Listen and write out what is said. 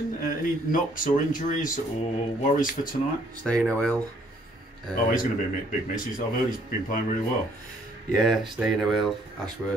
Any knocks or injuries or worries for tonight? Staying ill. Oh, he's going to be a big miss. I've heard he's been playing really well. Yeah, staying ill. Ashworth.